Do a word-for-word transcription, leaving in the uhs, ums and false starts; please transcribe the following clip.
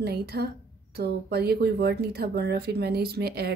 नहीं था तो, पर ये कोई वर्ड नहीं था बन रहा, फिर मैंने इसमें ऐड।